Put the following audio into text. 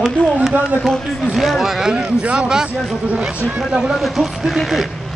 Nous, on vous donne le contenu visuel et les positions officielles sont toujours affichées près de la roulade de course DDT.